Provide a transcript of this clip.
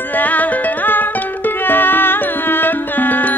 Sangka.